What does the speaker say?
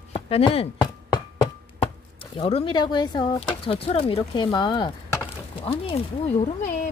그러니까는 여름이라고 해서 꼭 저처럼 이렇게 막, 아니 뭐 여름에.